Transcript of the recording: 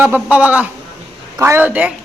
पप्पा बघा काय होते.